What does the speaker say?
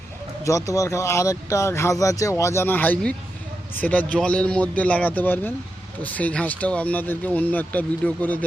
যতবার খাওয়া। আর একটা ঘাস আছে অজানা হাইব্রিড, সেটা জলের মধ্যে লাগাতে পারবেন। তো সেই ঘাসটাও আপনাদেরকে অন্য একটা ভিডিও করে।